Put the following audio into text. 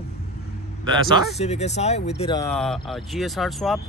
The SI? Civic Si. We did a GSR swap.